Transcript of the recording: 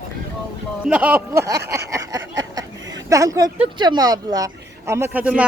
Ne abla? Ben korktukça mı abla? Ama kadınlar.